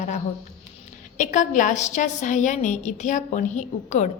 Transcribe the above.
आहोत. एका ग्लासच्या सहाय्याने इथे आपण ही उकड.